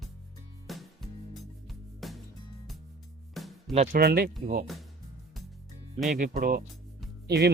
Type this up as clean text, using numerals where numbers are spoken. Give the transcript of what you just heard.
ఇలా చూడండి, ఇగో మీకు ఇప్పుడు ఇవి.